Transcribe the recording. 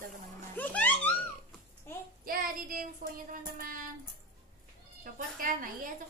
Teman-teman. Jadi deh UFO-nya teman-teman. Copot kan? Nah iya tuh.